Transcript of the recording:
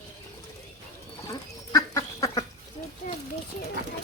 যেটা বেশি।